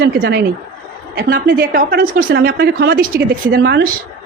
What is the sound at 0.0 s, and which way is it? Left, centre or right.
A woman's voice, right.